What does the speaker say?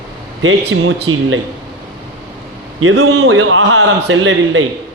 பேச்சு மூச்சு இல்லை, எதுவும் ஆகாரம் செல்லவில்லை.